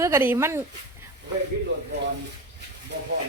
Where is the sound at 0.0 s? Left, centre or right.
Centre.